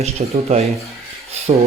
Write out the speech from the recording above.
Jeszcze tutaj sól.